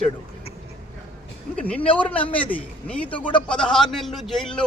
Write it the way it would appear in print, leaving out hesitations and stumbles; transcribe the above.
ఇంకా నిన్నెవరు నమ్మేది? నీతో కూడా 16 నెలలు జైల్లో.